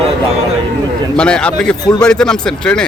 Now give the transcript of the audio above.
মানে আপনি কি ফুলবাড়িতে নামছেন ট্রেনে?